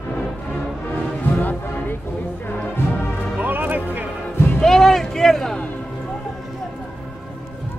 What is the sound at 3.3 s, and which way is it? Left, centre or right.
Music, right.